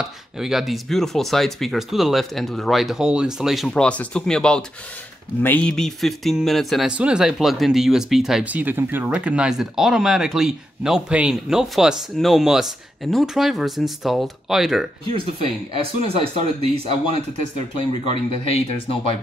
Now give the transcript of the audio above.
And we got these beautiful side speakers to the left and to the right. The whole installation process took me about maybe 15 minutes, and as soon as I plugged in the USB Type-C, the computer recognized it automatically. No pain, no fuss, no muss, and no drivers installed either. Here's the thing, as soon as I started these, I wanted to test their claim regarding that, hey, there's no vibration.